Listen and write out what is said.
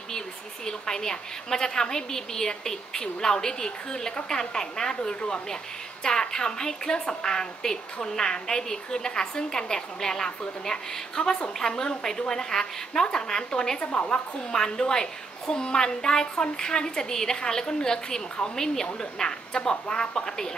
หรือ CC ลงไปเนี่ยมันจะทำให้ BB ติดผิวเราได้ดีขึ้น แล้วก็การแต่งหน้าโดยรวมเนี่ยจะทำให้เครื่องสำอางติดทนนานได้ดีขึ้นนะคะ ซึ่งกันแดดของแบรนด์ลาเฟอร์ตัวเนี้ยเขาผสม primer ลงไปด้วยนะคะ นอกจากนั้นตัวนี้จะบอกว่าคุมมันด้วย คุมมันได้ค่อนข้างที่จะดีนะคะ แล้วก็เนื้อครีมของเขาไม่เหนียวเหนอะหนะจะบอกว่าปกติ